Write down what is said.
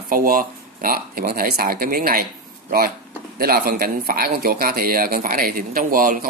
Forward đó, thì bạn có thể xài cái miếng này. Rồi đây là phần cạnh phải con chuột ha, thì cạnh phải này thì nó chống quơ.